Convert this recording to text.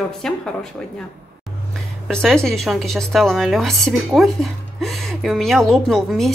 Всем хорошего дня. Представляете, девчонки, сейчас стала наливать себе кофе, и у меня лопнул вместе.